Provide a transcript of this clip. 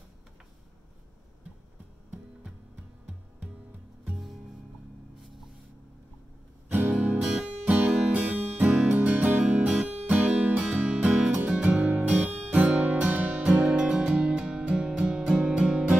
(no speech)